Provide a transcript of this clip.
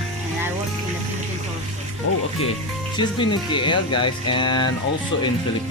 And I work in the Philippines also. Oh, okay. She's been in KL, guys, and also in Philippines.